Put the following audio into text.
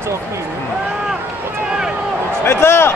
Heads up!